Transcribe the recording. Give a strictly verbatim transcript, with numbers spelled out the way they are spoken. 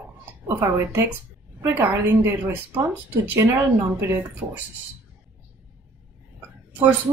of our text regarding the response to general non-periodic forces. For